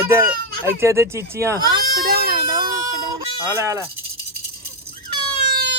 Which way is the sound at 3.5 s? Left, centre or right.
Centre.